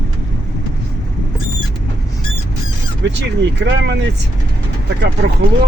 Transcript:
Вечірній Кременець, така прохолода.